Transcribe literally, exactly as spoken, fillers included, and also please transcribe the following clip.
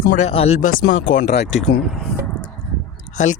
നമ്മുടെ അൽബസ്മ കോൺട്രാക്റ്റിക്കും അൽ.